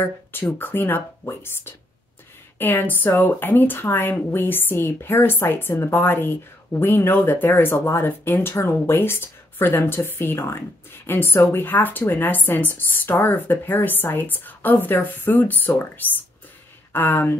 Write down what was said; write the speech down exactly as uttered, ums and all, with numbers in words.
To clean up waste. And so anytime we see parasites in the body, we know that there is a lot of internal waste for them to feed on. And so we have to, in essence, starve the parasites of their food source. Um,